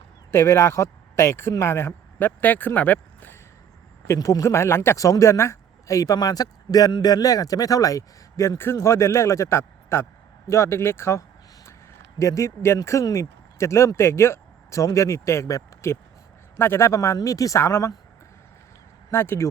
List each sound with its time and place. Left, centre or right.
0.3 s speech: left
4.0 s speech: left
4.9 s speech: left
12.2 s speech: left
19.1 s speech: left